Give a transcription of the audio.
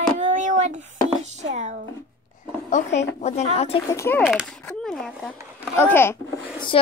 I really want a seashell. Okay, well then I'll take the carriage. Come on, Erica. Okay, so.